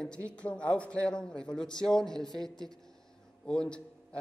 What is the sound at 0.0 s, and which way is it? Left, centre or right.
A woman's voice, centre.